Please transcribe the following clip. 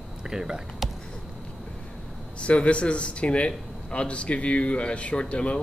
Okay, you're back. So this is tmate. I'll just give you a short demo.